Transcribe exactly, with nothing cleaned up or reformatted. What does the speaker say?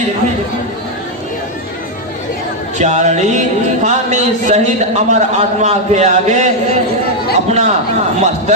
चारणी, हम इस शहीद अमर आत्मा के आगे अपना मस्तक।